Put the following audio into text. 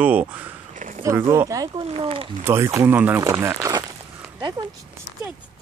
これが大根の大根なんだね、これね。大根ちっちゃいちっちゃい。